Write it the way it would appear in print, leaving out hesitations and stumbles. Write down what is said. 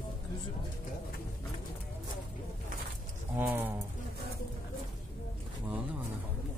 Bo'ldi mana.